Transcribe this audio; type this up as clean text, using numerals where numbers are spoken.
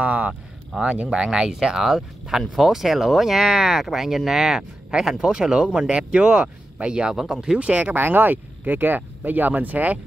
Đó, những bạn này sẽ ở thành phố xe lửa nha. Các bạn nhìn nè, thấy thành phố xe lửa của mình đẹp chưa? Bây giờ vẫn còn thiếu xe các bạn ơi. Kìa kìa, bây giờ mình sẽ